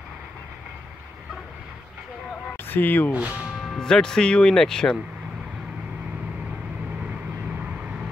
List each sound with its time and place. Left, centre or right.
2.5 s a sound: left
3.1 s speech: centre
3.4 s speech: centre